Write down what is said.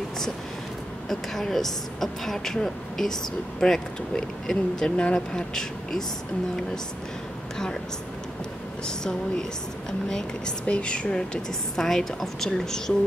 Colors. A part is black and another part is another colors. So it's make special the design of the shoe.